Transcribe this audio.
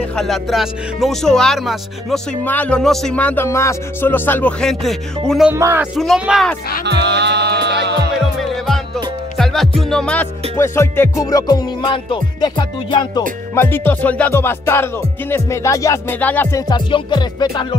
Déjala atrás, no uso armas, no soy malo, no soy manda más, solo salvo gente. ¡Uno más, uno más! Me caigo pero me levanto. Salvaste uno más, pues hoy te cubro con mi manto. Deja tu llanto, maldito soldado bastardo. Tienes medallas, me da la sensación que respetas los